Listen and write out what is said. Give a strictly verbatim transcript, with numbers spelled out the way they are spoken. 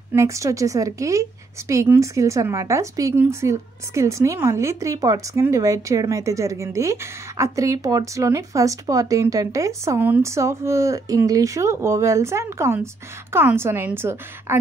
Next వచ్చేసరికి speaking skills అనమాట. Speaking స్కిల్స్ని మళ్ళీ త్రీ పార్ట్స్ కింద డివైడ్ చేయడం అయితే జరిగింది. ఆ త్రీ పార్ట్స్లోని ఫస్ట్ పార్ట్ ఏంటంటే sounds of English, vowels and cons consonants.